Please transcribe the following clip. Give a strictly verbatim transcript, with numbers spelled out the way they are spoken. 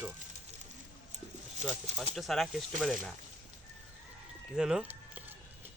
কষ্ট আছে, কষ্ট ছাড়া কেষ্ট মেলে না, কি জানো।